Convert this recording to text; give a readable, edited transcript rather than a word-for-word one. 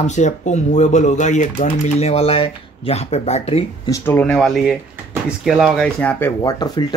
से आपको मूवेबल होगा, ये गन मिलने वाला है जहाँ पे बैटरी इंस्टॉल होने वाली है। इसके अलावा गाइस यहाँ पे वाटर फिल्टर।